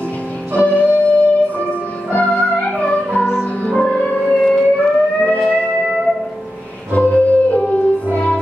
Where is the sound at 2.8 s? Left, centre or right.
Left.